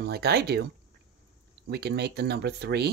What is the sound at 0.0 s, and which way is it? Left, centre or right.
Speech, right.